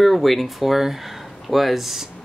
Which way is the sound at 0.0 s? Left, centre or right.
Centre.